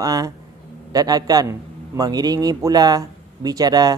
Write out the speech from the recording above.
Dan akan mengiringi pula bicara.